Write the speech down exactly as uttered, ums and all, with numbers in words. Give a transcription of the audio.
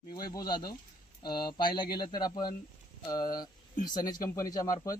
मी वैभव जाधव. अ, पाहायला गेलं तर आपण अ, सनेज कंपनीच्या मार्फत.